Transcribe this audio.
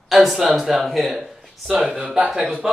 And slams down here. So the back leg was